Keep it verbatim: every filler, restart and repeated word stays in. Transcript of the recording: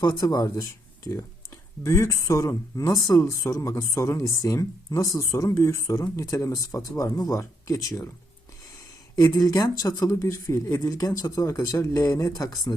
Sıfatı vardır diyor. Büyük sorun. Nasıl sorun? Bakın sorun isim. Nasıl sorun? Büyük sorun. Niteleme sıfatı var mı? Var. Geçiyorum. Edilgen çatılı bir fiil. Edilgen çatılı arkadaşlar L N takısında.